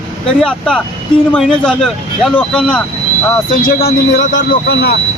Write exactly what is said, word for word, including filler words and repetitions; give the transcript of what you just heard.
तरी आता तीन महिने झालं या लोकांना, अ, संजय गांधी निराधार लोकांना.